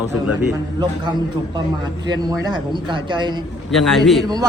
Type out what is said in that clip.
สุขเลยพี่ มันลบคำถูกประมาทเรียนมวยได้ผมสะใจนี่ ยังไงพี่ ผมว่า